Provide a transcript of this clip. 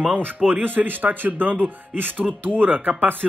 Mãos. Por isso ele está te dando estrutura, capacidade.